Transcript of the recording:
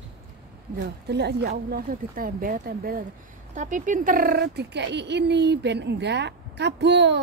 Loh, delok ya Allah, ditembel-tembel. Tapi pinter dikei ini ben enggak kabur.